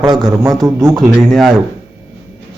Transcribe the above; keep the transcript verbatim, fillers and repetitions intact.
આપણા ઘરમાં તું દુઃખ લઈને આવ્યો.